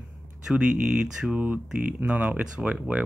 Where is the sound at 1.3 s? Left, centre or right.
Right.